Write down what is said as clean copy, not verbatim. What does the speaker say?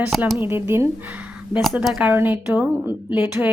আসলাম ঈদের দিন, ব্যস্ততার কারণে একটু লেট হয়ে।